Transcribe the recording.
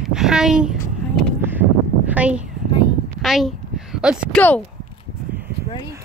Hi. Hi. Hi. Let's go. Ready?